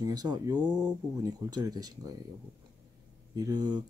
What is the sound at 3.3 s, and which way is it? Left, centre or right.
Speech, centre.